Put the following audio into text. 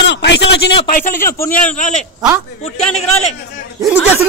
పైసలు వచ్చినాయి, పైసలు ఇచ్చిన పుణ్యానికి రాలే, పుట్టానికి రాలే. ఎందుకు?